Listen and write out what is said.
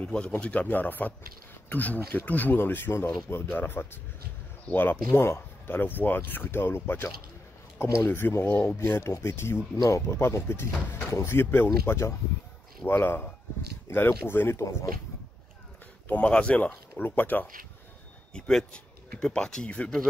Toi, c'est comme si tu as mis Arafat, toujours, tu es toujours dans le sillon d'Arafat. Voilà, pour moi, là, tu allais voir, discuter à Olokpacha. Comment le vieux mort, ou bien ton petit, non, pas ton petit, ton vieux père Olokpacha. Voilà, il allait gouverner ton mouvement. Ton magasin là, Olokpacha, il peut partir, il peut